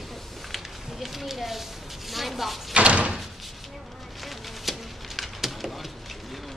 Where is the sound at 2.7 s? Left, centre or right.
Right.